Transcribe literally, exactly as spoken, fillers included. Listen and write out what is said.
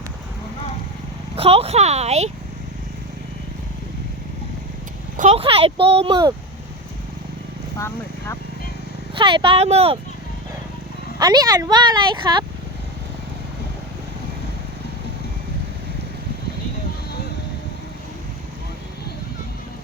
เขาขาย เขาขายโปรหมึก ปลาหมึกครับ ขายปลาหมึก อันนี้อ่านว่าอะไรครับ